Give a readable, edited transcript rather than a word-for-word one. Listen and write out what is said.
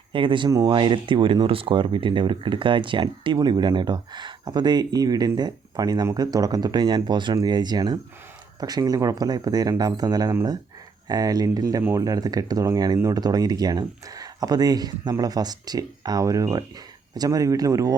ഏകദേശം 3100 സ്ക്വയർ ഫീറ്റിന്റെ ഒരു കിടുക്കാച്ചി അടിപൊളി വീടാണ് കേട്ടോ. അപ്പോൾ ദേ ഈ വീടിന്റെ പണി നമുക്ക് തുടക്കം തൊട്ടേ ഞാൻ പോസ്റ്റ് ചെയ്യണമെന്ന് വിചാരിച്ചാണ്. പക്ഷേ എങ്കിലും കുഴപ്പമില്ല. ഇപ്പോൾ ദേ രണ്ടാമത്തെ നില നമ്മൾ ലിൻഡിന്റെ മുകളിന്റെ അടുത്ത് കെട്ട് തുടങ്ങുകയാണ്, ഇന്നോട്ട് തുടങ്ങിയിരിക്കുകയാണ്. അപ്പോൾ ദേ നമ്മളെ ഫസ്റ്റ് ആ ഒരു മച്ചന്മാർ വീട്ടിൽ ഒരുപാട്.